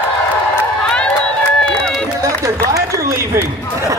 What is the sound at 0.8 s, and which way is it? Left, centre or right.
Run, centre.